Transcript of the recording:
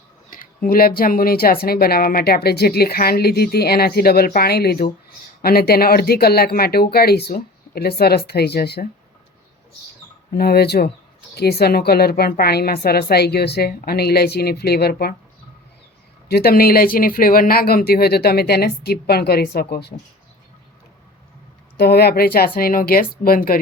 ગુલાબજાંબુની ચાસણી બનાવવા માટે આપણે જેટલી ખાંડ લીધી હતી એનાથી ડબલ પાણી લીધું અને તેને અડધી કલાક માટે ઉકાળીશું એટલે સરસ થઈ જશે. અને હવે જો, કેસરનો કલર પણ પાણીમાં સરસ આવી ગયો છે અને ઇલાયચીની ફ્લેવર પણ. જો તમને ઇલાયચીની ફ્લેવર ના ગમતી હોય તો તમે તેને સ્કીપ પણ કરી શકો છો. તો હવે આપણે ચાસણીનો ગેસ બંધ કરી.